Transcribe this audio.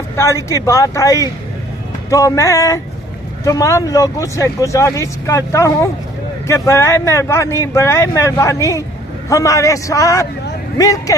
गिरफ्तारी की बात आई तो मैं तमाम लोगों से गुजारिश करता हूँ कि बराए मेहरबानी हमारे साथ मिल के।